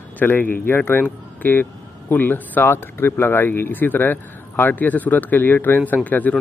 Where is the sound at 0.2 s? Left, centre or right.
Left.